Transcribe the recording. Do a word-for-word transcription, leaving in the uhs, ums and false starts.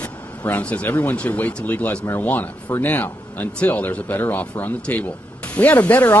Brown says everyone should wait to legalize marijuana for now, until there's a better offer on the table. We had a better